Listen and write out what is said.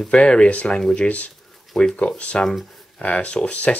Various languages. We've got some sort of set.